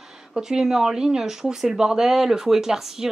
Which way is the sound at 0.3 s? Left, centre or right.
Centre.